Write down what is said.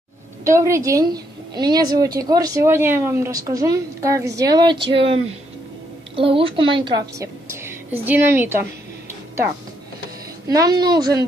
Добрый день, меня зовут Егор. Сегодня я вам расскажу, как сделать ловушку в Майнкрафте с динамита. Так, нам нужен